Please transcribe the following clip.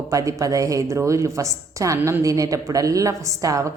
10-15 రోజులు ఫస్ట్ అన్నం తినేటప్పుడల్లా ఫస్ట్.